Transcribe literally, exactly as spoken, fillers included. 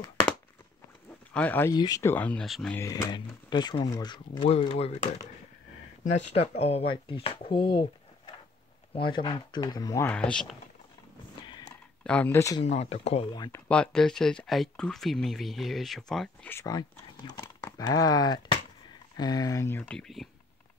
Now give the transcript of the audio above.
I, I used to own this movie, and this one was really, really good. Next up are like these cool ones. I want to do them last. Um, this is not the cool one, but this is a goofy movie. Here is your front, your spine, your back, and your D V D.